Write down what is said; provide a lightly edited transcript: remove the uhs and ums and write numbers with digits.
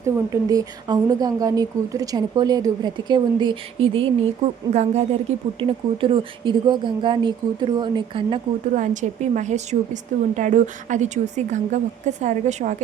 ఉంటుంది. అవును గంగా, నీ కూతురు చనిపోలేదు, బ్రతికే ఉంది. ఇది నీకు గంగాధర్కి పుట్టిన కూతురు. ఇదిగో గంగా, నీ కూతురు, నీ కన్న కూతురు అని చెప్పి మహేష్ చూపిస్తూ ఉంటాడు. అది చూసి గంగ ఒక్కసారిగా షాక్.